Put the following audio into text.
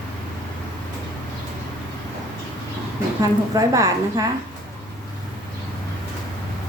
1,600 บาทนะคะ